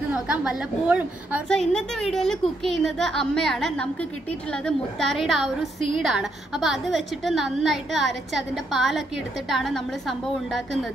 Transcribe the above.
നോക്കാം വല്ലപ്പോഴും. സോ ഇന്നത്തെ വീഡിയോയിൽ കുക്ക് ചെയ്യുന്നത് അമ്മയാണ്. നമുക്ക് കിട്ടിയിട്ടുള്ളത് മുത്താറിയുടെ ആ ഒരു സീഡാണ്. അപ്പോൾ അത് വെച്ചിട്ട് നന്നായിട്ട് അരച്ച് അതിന്റെ പാലൊക്കെ എടുത്തിട്ടാണ് നമ്മൾ സംഭവം ഉണ്ടാക്കുന്നത്.